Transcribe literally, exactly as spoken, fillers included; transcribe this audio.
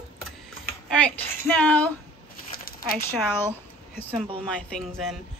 All right, now I shall assemble my things in.